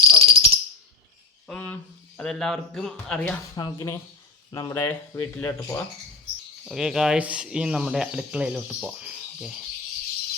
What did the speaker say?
Okay, അപ്പം അതെല്ലാവർക്കും അറിയാം. നമുക്കിനി നമ്മുടെ വീട്ടിലോട്ട് പോവാം. ഓക്കെ ഗായ്സ്, ഇനി നമ്മുടെ അടുക്കളയിലോട്ട് പോവാം. ഓക്കെ.